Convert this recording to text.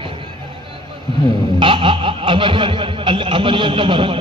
Amaryar labaran.